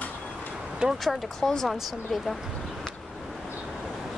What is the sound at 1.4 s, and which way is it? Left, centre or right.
Speech, centre.